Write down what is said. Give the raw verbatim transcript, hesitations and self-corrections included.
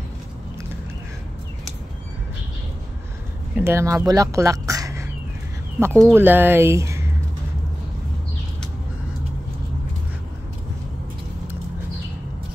Ganda ng mga bulaklak. Makulay.